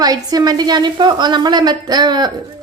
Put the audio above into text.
White cement ഞാനിപ്പോൾ നമ്മളെ.